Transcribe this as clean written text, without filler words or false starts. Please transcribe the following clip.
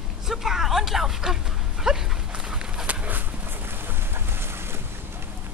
Super, und lauf, komm. Hopp.